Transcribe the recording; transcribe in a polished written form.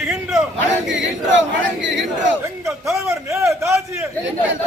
வணங்குகின்றோம், வணங்குகின்றோம். எங்கள் தலைவர் நேதாஜியை.